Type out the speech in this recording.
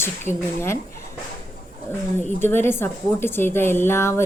ഞാൻ. ഇതുവരെ സപ്പോർട്ട് ചെയ്ത എല്ലാവരും.